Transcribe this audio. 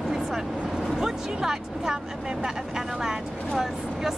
This one. Would you like to become a member of Anniland? Because you're